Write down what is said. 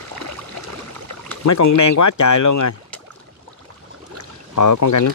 Mấy con đen quá trời luôn rồi. Con cây nó.